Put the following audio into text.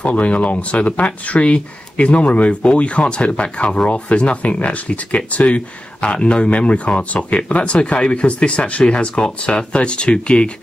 Following along. So the battery is non-removable, you can't take the back cover off, there's nothing actually to get to, no memory card socket, but that's okay because this actually has got 32 gig.